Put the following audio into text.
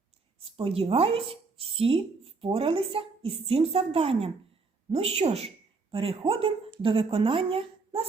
Сподіваюсь, всі впоралися із цим завданням. Ну що ж, переходимо до виконання.